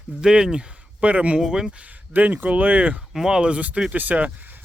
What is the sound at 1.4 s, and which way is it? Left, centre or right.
Speech, centre.